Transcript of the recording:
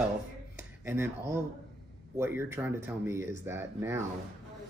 And then all what you're trying to tell me is that now